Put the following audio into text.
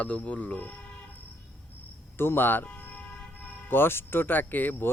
সাধু বলল, তোমার কষ্টটাকে।